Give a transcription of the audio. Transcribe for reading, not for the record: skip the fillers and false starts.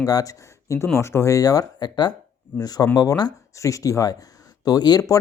গাছ কিন্তু নষ্ট হয়ে যাওয়ার একটা সম্ভাবনা সৃষ্টি হয়। তো এরপরে।